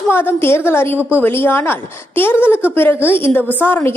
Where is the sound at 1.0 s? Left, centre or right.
Right.